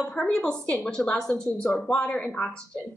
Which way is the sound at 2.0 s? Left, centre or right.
Left.